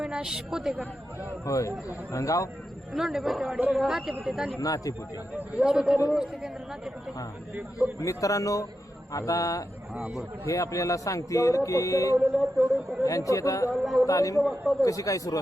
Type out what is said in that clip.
अविनाश पोतेकर. होय, आणि गाव? लोंढे पोतेवाडी, नातेपुते तालीम. नातेपुते. शिवतीर्थ कुस्ती केंद्र, नातेपुते. हां, मित्रांनो, आता हे आपल्याला सांगतील की यांची आता तालीम कशी काय सुरू.